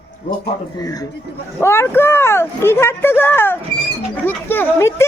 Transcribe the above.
অর্ক কি খাচ্ছ গো? মিথ্যে।